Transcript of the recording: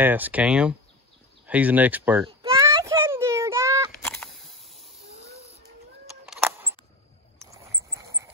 Ask Cam. He's an expert. Dad can do that.